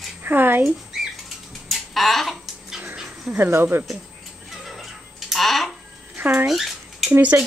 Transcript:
Hi. Hello, baby. Hi. Can you say